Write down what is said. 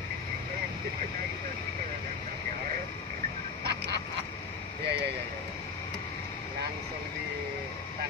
Iya. Langsung di.